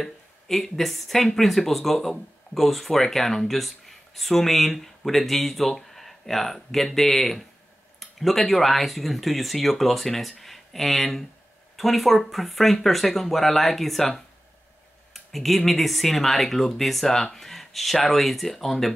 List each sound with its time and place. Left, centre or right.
0.0 s speech: centre
15.1 s speech: centre